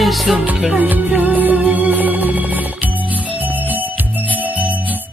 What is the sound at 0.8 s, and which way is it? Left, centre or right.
Music, right.